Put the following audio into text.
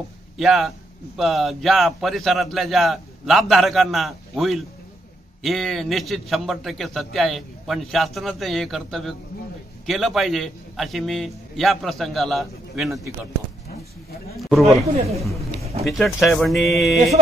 या ज्या परिसरातल्या ज्या लाभधारकांना होईल हे निश्चित 100% सत्य आहे. पण शासनाचं हे कर्तव्य केलं पाहिजे अशी मी या प्रसंगाला विनंती करतो. पिचड साहेबांनी.